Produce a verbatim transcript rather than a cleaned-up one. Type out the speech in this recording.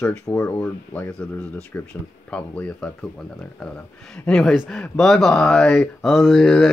Search for it, or like I said, there's a description probably if I put one down there. I don't know. Anyways, bye-bye. I'll see you next.